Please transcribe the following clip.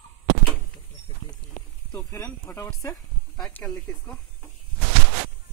तो फिर हम फटाफट से टाइट कर लेते इसको।